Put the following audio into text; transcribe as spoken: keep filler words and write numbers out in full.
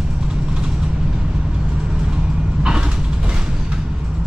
(no speech)